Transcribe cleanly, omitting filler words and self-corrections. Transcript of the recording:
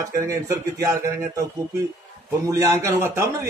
करेंगे, आंसर की तैयार करेंगे, तब कॉपी पर मूल्यांकन होगा तब ना।